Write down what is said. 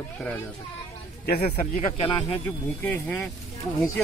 कराया जा सके। जैसे सर जी का कहना है, जो भूखे हैं वो भूखे।